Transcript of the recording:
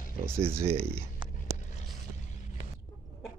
Pra vocês verem aí.